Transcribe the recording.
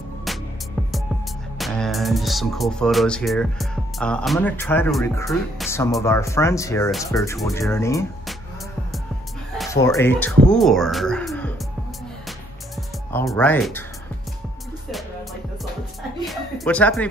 And just some cool photos here. I'm going to try to recruit some of our friends here at Spiritual Journey for a tour. All right. What's happening,